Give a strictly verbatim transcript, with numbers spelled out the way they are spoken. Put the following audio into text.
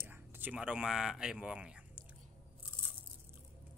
Ya, tercium aroma ayam bawangnya.